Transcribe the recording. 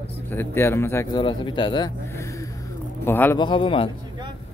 7,5 dan 8 orasida bitadi. Xo'p, hali baho bo'lmadi.